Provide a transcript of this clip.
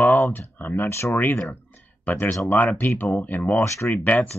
Involved? I'm not sure either. But there's a lot of people in WallStreetBets.